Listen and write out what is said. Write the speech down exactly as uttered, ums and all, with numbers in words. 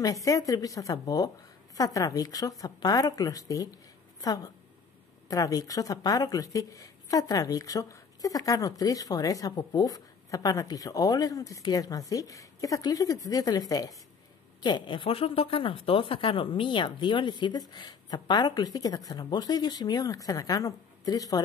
Μεσαία τρύπησα θα μπω, θα τραβήξω, θα πάρω κλωστή, θα τραβήξω, θα πάρω κλωστή, θα τραβήξω και θα κάνω τρεις φορές από πουφ. Θα πάω να κλείσω όλες μου τις κοιλιές μαζί και θα κλείσω και τις δύο τελευταίες. Και εφόσον το έκανα αυτό, θα κάνω μία, δύο αλυσίδες, θα πάρω κλωστή και θα ξαναμπω στο ίδιο σημείο να ξανακάνω τρεις φορές.